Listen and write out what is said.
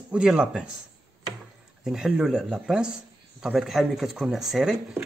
وديال la pince. غادي نحلو la pince بطبيعة الحال ملي كتكون serrée.